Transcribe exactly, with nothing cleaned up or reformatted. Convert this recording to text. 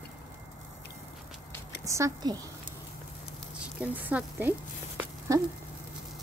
Satay. Chicken satay. Huh?